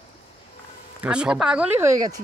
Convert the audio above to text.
আমি তো পাগলই হয়ে গেছি।